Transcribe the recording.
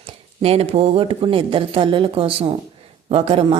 నేను పోగొట్టుకున్న ఇద్దరు తల్లుల కోసం ఒకరు.